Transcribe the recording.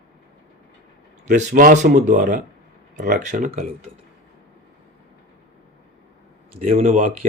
విశ్వాసము ద్వారా రక్షణ కలుగుతుంది. దేవుని వాక్య.